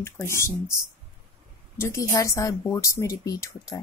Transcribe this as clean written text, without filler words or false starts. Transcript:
Questions जो कि हर साल बोर्ड्स में रिपीट होता है।